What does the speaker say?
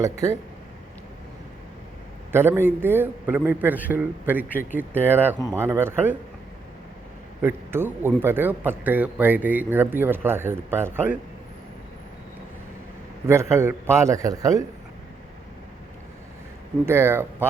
தலைமைந்து புலமைப்பரிசில் பரீட்சைக்கு தயாராகும் மாணவர்கள் 8, 9, 10 வயதை நிரம்பியவர்களாக இருப்பார்கள். இவர்கள் பாலகர்கள். இந்த.